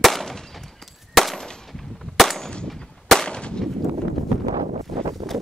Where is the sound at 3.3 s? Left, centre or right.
Left.